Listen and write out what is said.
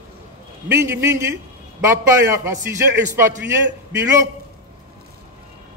Mingi mingi bapaya, basujet expatrié, biloko.